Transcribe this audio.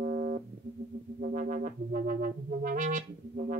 (no speech)